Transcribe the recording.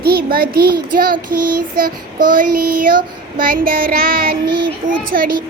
બધી જ ખિસકોલીઓ વાંદરાની પૂંછડી.